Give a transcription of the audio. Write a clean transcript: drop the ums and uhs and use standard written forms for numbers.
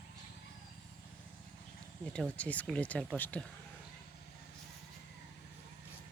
এটা হচ্ছে স্কুলের চারপাশটা।